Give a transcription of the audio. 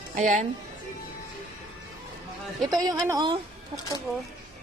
Ayan. Ito yung ano oh. Hotdog oh.